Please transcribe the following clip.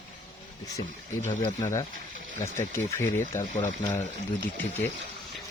দেখছেন, এইভাবে আপনারা গাছটাকে ফেরে তারপর আপনার দুই দিক থেকে।